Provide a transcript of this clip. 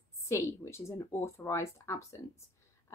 C, which is an authorised absence.